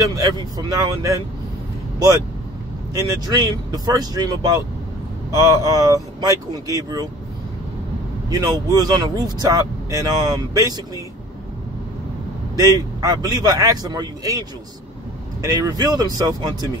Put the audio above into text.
Them every from now and then. But in the dream, the first dream about Michael and Gabriel, you know, we was on a rooftop, and basically, I believe I asked them, "Are you angels?" And they revealed themselves unto me.